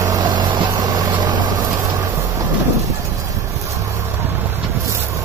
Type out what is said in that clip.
(no speech)